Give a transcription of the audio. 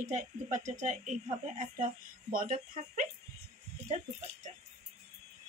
এটা দুপাট্টাটা এইভাবে একটা বর্ডার থাকবে, এটা দুপাট্টা।